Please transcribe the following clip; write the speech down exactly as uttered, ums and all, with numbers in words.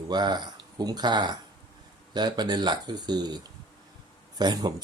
ว่าคุ้มค่า และประเด็นหลักก็คือ แฟนผม